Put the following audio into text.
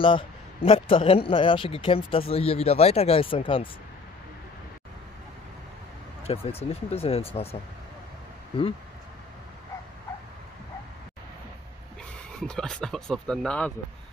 Nackter Rentnerärsche gekämpft, dass du hier wieder weitergeistern kannst. Jeff, willst du nicht ein bisschen ins Wasser? Hm? Du hast da was auf der Nase.